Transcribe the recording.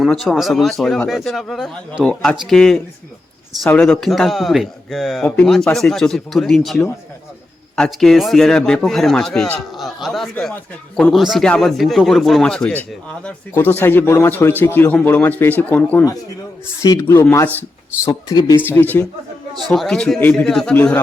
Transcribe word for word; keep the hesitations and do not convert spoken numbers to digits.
কেমন আছো? আশা করি সবাই ভালো আছো। তো আজকে সাউড়া দক্ষিণ তালপুকুরে ওপেনিং পাশে চতুর্থ দিন ছিল। আজকে শিকারীরা ব্যাপক হারে মাছ পেয়েছে। কোন কোন সিটে আবার দুটো করে বড় মাছ হয়েছে। কত সাইজে বড় মাছ হয়েছে, কীরকম বড় মাছ পেয়েছে, কোন কোন সিটগুলো মাছ সব থেকে বেশি পেয়েছে, সব কিছু এই ভিডিওতে তুলে ধরা।